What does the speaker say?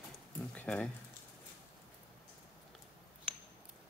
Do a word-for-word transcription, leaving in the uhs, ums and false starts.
Okay.